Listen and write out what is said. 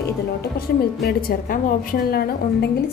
ഇതിലോട്ട് കുറച്ച് milk made ചേർക്കാം. ഓപ്ഷണലാണ്, ഉണ്ടെങ്കിൽ.